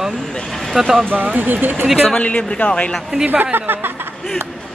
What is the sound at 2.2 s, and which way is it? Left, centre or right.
Speech, left.